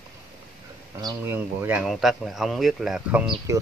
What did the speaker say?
Đó, nguyên bộ dàn công tắc là ông biết là không chưa.